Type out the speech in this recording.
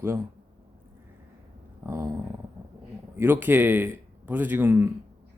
고요. 이렇게 벌써 지금.